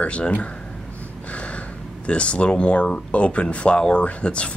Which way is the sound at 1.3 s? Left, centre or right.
Left.